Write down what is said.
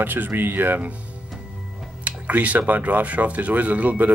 Much as we grease up our drive shaft, there's always a little bit